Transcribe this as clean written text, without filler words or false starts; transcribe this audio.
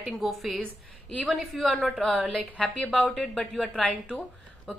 Letting go phase, even if you are not like happy about it, but you are trying to.